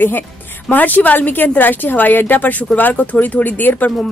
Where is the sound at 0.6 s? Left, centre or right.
Left.